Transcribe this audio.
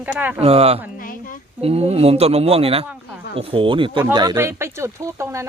ก็ได้ค่ะ เหรอ เหมือน ไหนคะ มุมต้นมะม่วงนี่นะ ม่วงค่ะ โอ้โหนี่ต้นใหญ่ด้วย เพราะว่าไปจุดธูปตรงนั้น